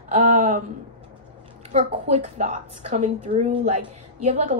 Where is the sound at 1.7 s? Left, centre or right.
Centre.